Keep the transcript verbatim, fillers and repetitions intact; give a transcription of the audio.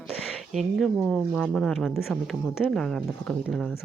எங்கள் மா மாமனார் வந்து சமைக்கும் போது நாங்கள் அந்த பக்கம் வீட்டில் நாங்கள்.